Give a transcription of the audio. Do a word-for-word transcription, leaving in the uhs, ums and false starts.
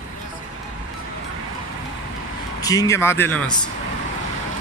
Keyingi modelimiz.